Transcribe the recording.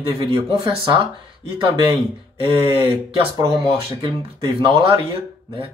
Deveria confessar e também que as provas mostram que ele teve na olaria, né?